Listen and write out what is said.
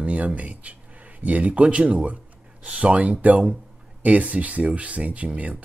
Minha mente. E ele continua: só então esses seus sentimentos.